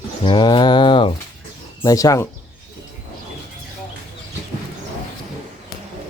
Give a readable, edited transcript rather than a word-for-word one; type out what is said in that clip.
อ้าวนายช่าง